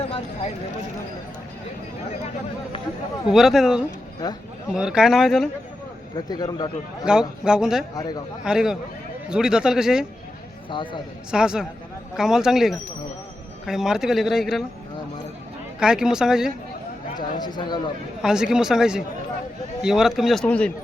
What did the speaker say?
उभं राहत नाही दादा तू? बरं, काय नाव आहे त्याला? प्रत्येक करून राठोड. गाव कोणतं आहे? आरेगाव. अरे गाव. जोडी दताल कशी आहे? 6-6. 6-6. कामाला चांगली आहे का? हो. काय मारते का लेकरा इकराला? हा, महाराज. काय किंमत सांगायची? 80 सांगालो आपण. 80 किंमत सांगायची. व्यवहारात कमी जास्त होऊन जाईल.